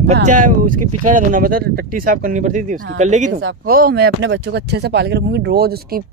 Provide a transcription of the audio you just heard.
बच्चा है उसके पिछवाड़ा धोना पड़ता है, टट्टी साफ करनी पड़ती थी उसकी। कर लेगी तू? हो, मैं अपने बच्चों को अच्छे से पाल के रखूंगी, रोज उसकी।